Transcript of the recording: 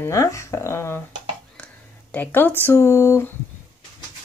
Danach Deckel zu.